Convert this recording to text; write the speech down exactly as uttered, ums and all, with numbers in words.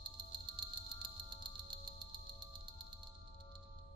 (no speech)